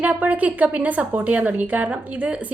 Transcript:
പിന്നെ അപ്പോഴൊക്കെ ഇക്ക പിന്നെ സപ്പോർട്ട് ചെയ്യാൻ തുടങ്ങി. കാരണം ഇത്